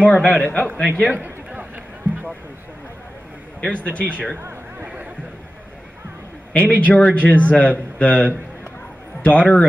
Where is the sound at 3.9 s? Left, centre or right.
Right.